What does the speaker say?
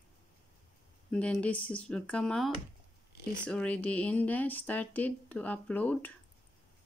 And then this is will come out. It's already in there, started to upload.